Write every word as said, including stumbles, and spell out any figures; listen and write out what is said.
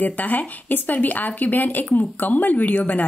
देता है। इस पर भी आपकी बहन एक मुकम्मल वीडियो बना।